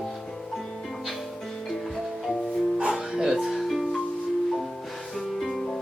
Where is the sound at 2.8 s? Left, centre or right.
Centre.